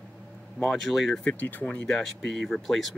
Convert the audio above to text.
Modulator 5020-B replacement.